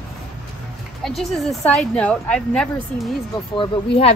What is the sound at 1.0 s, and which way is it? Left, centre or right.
A woman's voice, centre.